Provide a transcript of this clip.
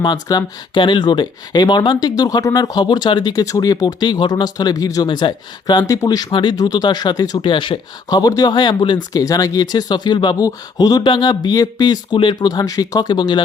মাঝগ্রাম ক্যানেল রোডে। এই মর্মান্তিক দুর্ঘটনার খবর চারিদিকে ছড়িয়ে পড়তেই ঘটনাস্থলে ভিড় জমে যায়। ক্রান্তি পুলিশ ফাঁড়ি দ্রুততার সাথে ছুটে আসে। খবর দেওয়া হয় অ্যাম্বুলেন্সকে। জানা গিয়েছে, সফিউল বাবু হুদুরডাঙ্গা বিএফপি স্কুলের প্রধান শিক্ষক এবং